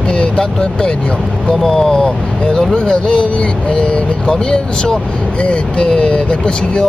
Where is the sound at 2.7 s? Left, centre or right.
Left.